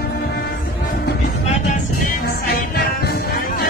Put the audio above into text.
And mother's name Saina.